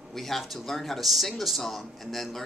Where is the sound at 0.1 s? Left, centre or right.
Centre.